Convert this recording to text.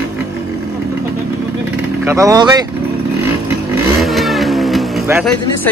खत्म हो गई। वैसे इतनी सही।